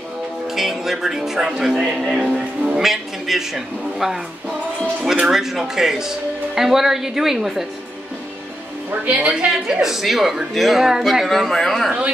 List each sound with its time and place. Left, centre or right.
0.5 s speech: centre
5.2 s a woman's voice: centre
9.0 s a woman's voice: right
9.3 s a woman's voice: centre